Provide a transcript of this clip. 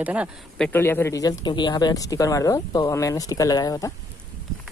था ना पेट्रोल या फिर डीजल, क्योंकि यहाँ पे एक स्टिकर मार दो, तो मैंने स्टिकर लगाया हुआ था।